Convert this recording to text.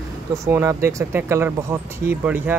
तो फ़ोन आप देख सकते हैं, कलर बहुत ही बढ़िया।